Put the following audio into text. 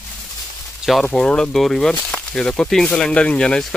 4 forward 2 reverse. ये देखो 3 cylinder engine है इसका।